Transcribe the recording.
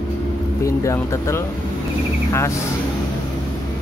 Pindang tetel khas.